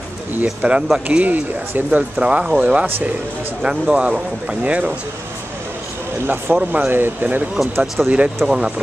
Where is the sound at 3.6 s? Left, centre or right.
Right.